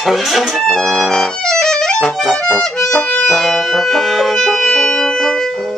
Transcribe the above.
(no speech)